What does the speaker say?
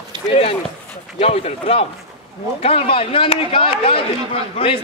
Ia uite-l, bravo! Calvari, n-are nimic, haide, haide!